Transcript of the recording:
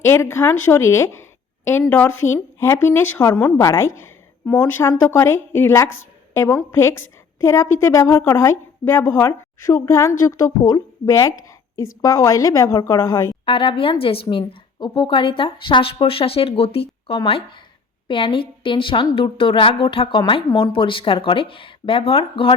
এর ঘ্রাণ শরীরে endorphin, happiness hormone বাড়ায়, মন শান্ত করে, রিল্যাক্স এবং ফ্লেক্স থেরাপিতে ব্যবহার করা হয়। ব্যবহার: সুঘ্রাণযুক্ত ফুল, ব্যাগ, স্পা অয়েলে ব্যবহার করা হয়। আরাবিয়ান জেসমিন উপকারিতা: শ্বাস প্রশ্বাসের গতি কমায়, প্যানিক টেনশন, দ্রুত রাগ ওঠা কমায়, মন পরিষ্কার করে। ব্যবহার: ঘরে।